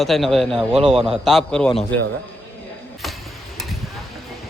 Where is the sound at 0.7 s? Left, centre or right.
Centre.